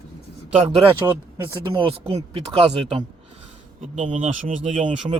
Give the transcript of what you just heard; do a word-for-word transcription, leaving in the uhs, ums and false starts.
Так, до речі, от ми сидимо, ось кум підказує там одному нашому знайомому, що ми.